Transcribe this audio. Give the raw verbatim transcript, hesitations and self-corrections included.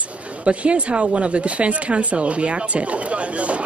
But here's how one of the defense counsel reacted.